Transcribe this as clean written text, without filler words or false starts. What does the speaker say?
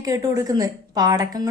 കേട്ടു കൊടുക്കുന്നത്. പാടക്കങ്ങൾ.